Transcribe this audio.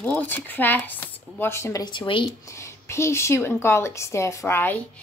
Watercress, washed and ready to eat. Pea shoot and garlic stir fry.